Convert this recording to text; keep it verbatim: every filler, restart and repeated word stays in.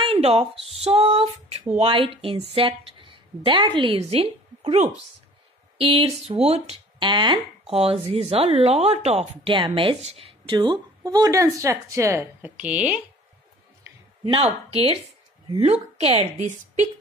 Kind of soft white insect that lives in groups, eats wood and causes a lot of damage to wooden structure. Okay. Now kids, look at this picture.